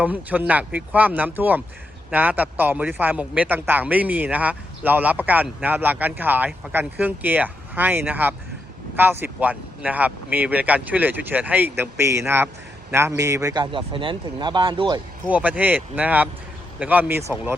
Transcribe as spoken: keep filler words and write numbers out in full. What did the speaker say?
ชนหนักพลิกคว่ำน้ำท่วมนะตัดต่อ modify หมกเม็ดต่างๆ ไม่มีนะฮะเรารับประกันนะครับหลังการขายประกันเครื่องเกียร์ให้นะครับ เก้าสิบ วันนะครับ มีบริการช่วยเหลือฉุกเฉินให้อีกหนึ่งปีนะครับนะมีบริการจัดไฟแนนซ์ถึงหน้าบ้านด้วยทั่วประเทศนะครับ แล้วก็มีส่งรถ